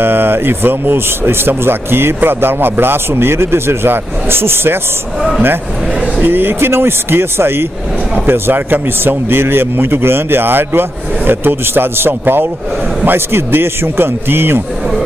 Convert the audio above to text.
E estamos aqui para dar um abraço nele e desejar sucesso, né? E que não esqueça aí, apesar que a missão dele é muito grande, é árdua, é todo o estado de São Paulo, mas que deixe um cantinho.